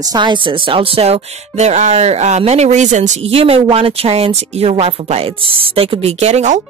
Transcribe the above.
Sizes. Also, there are many reasons you may want to change your wiper blades. They could be getting old.